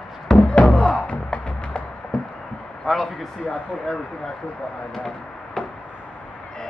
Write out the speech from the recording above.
I don't know if you can see, I put everything I could behind that.